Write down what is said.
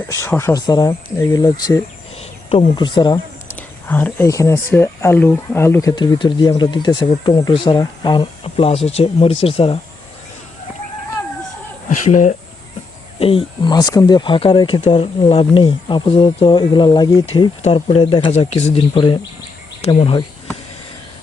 শশার চারা, এগুলো হচ্ছে টমেটোর চারা। আর এইখানে আছে আলু, আলু ক্ষেতের ভিতর দিয়ে আমরা দিতেছি আবার টমেটোর চারা আর প্লাস হচ্ছে মরিচের চারা। আসলে এই মাঝখান দিয়ে ফাঁকা রেখে তো আর লাভ নেই, আপাতত এগুলো লাগিয়ে থই, তারপরে দেখা যাক কিছুদিন পরে কেমন হয়।